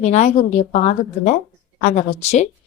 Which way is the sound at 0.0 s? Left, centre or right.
Left.